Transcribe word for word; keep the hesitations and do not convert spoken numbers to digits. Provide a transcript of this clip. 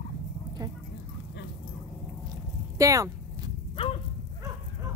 Okay. Down.